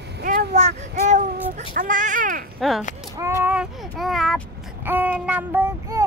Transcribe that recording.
அம்மா. நம்மளுக்கு.